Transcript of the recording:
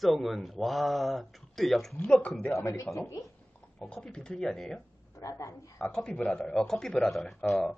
성은 와, 좆대. 야, 존나 큰데 아메리카노? 비틀기? 커피 비틀기 아니에요? 브라더 아니야? 아, 커피 브라더. 커피 브라더.